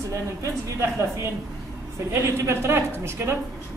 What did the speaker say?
لأن ال pins دي داخله فين؟ في ال iliotibial tract، مش كده؟